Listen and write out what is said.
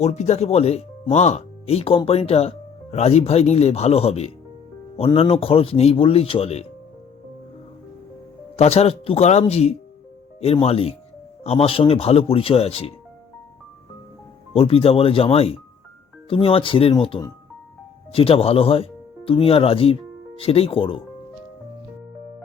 অর্পিতাকে বলে, মা, এই কোম্পানিটা রাজীব ভাই নিলে ভালো হবে, অন্যান্য খরচ নেই বললেই চলে। তাছাড়া তুকারামজি এর মালিক, আমার সঙ্গে ভালো পরিচয় আছে। অর্পিতা বলে, জামাই, তুমি আমার ছেলের মতন, যেটা ভালো হয় তুমি আর রাজীব সেটাই করো।